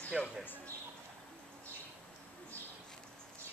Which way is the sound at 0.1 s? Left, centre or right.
Centre.